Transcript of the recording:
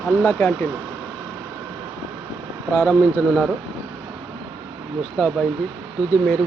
అన్న క్యాంటీన్ ప్రారంభించనున్నారు. ముస్తాబైంది, తుది.